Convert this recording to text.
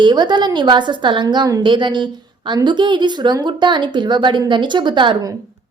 దేవతల నివాస స్థలంగా ఉండేదని, అందుకే ఇది సురంగుట్ట అని పిలువబడిందని చెబుతారు.